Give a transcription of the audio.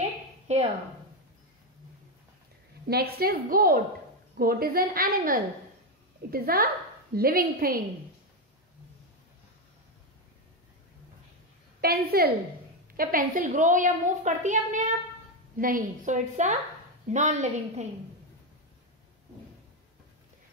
Here. Next is goat. Goat is an animal. It is a living thing. Pencil. क्या pencil grow या move करती है अपने आप? नहीं. So it's a non-living thing.